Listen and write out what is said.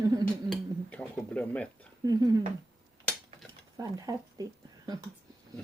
Kanske blir mätt. Fantastic.